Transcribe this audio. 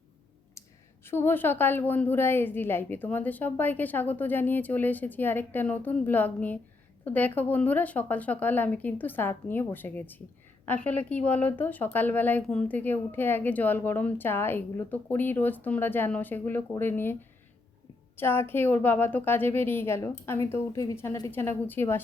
শুভ সকাল বন্ধুরা, এসডি লাইফে তোমাদের সবাইকে স্বাগত জানিয়ে চলে এসেছি আরেকটা নতুন ব্লগ নিয়ে। তো দেখো বন্ধুরা, সকাল সকাল আমি কিন্তু সার্ফ নিয়ে বসে গেছি। আসলে কি বলো তো, সকালবেলায় ঘুম থেকে উঠে আগে জল গরম চা এগুলো তো করি রোজ, তোমরা জানো, সেগুলো করে নিয়ে চা খেয়ে ওর বাবা তো কাজে বেরিয়ে গেল, আমি তো উঠে বিছানা টিছানা গুছিয়ে বাসি।